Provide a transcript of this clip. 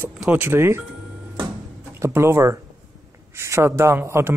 Totally, the blower shut down automatically.